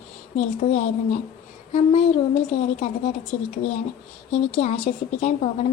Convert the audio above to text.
നിൽക്കുകയായിരുന്നു ഞാൻ. അമ്മായി റൂമിൽ കയറി കതകടച്ചിരിക്കുകയാണ്. എനിക്ക് ആശ്വസിപ്പിക്കാൻ പോകണം.